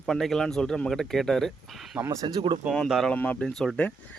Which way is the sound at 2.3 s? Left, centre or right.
Right.